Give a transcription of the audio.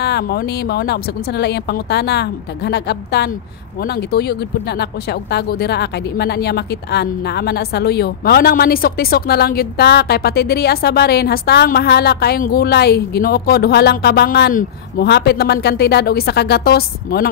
Mao ni mao na bisag unsa na lang iyang pangutana, daghan abtan. Mao nang gituyo gud pud na nako siya og tago dira kay di man na niya makit-an, naa man na sa luyo. Mao nang manisok-tisok na lang gyud ta kay pati diri sa barin hasta ang mahala kayong gulay. Ginoo ko, duha lang kabangan, mohapit naman kantidad og isa ka gatos. Mao nang.